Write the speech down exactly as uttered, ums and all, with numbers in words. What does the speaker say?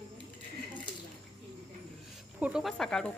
Photo कसा काढू?